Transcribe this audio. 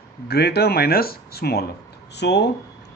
Greater minus smaller. So